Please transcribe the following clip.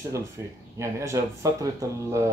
يشتغل فيه. يعني اجى فترة.